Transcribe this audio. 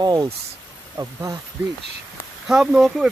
Walls of Bath Beach. Have no clue if